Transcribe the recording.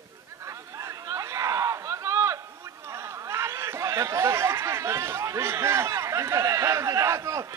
Végig, végig, igen, bátran!